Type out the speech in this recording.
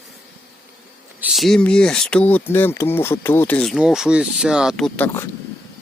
Сім'ї з трутнем, тому що трутень зношується, а тут так.